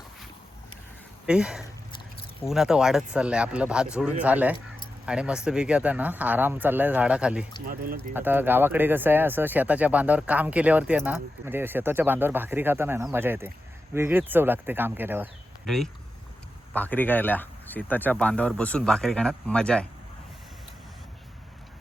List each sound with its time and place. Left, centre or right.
1.3 s speech: centre
7.7 s speech: right
8.1 s speech: centre